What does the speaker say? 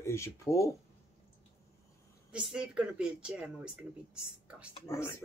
Here's your pour. This is either going to be a gem or it's going to be disgusting.